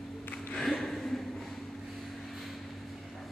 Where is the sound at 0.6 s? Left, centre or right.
Centre.